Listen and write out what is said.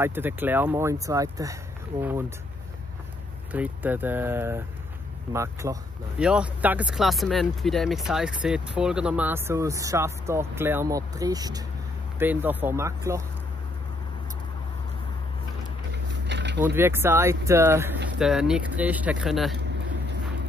Der Clermont im zweiten und dritte der Mackler. Ja, Tagesklassement bei der MX1 sieht folgendermaßen aus: Schafter, Clermont, Trist, Bender vor Mackler. Und wie gesagt, der Nick Trist hat können